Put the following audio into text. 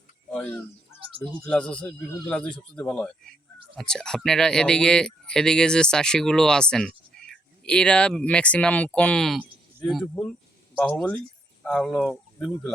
ওই বিপুল প্লাস আছে, বিপুল প্লাসই সবচেয়ে ভালো হয়। আচ্ছা, আপনারা এদিকে এদিকে যে চাষিগুলো আছেন, এরা ম্যাক্সিমাম কোন? বিউটিফুল, বাহুবলী আর হলো বিপুল প্লাস।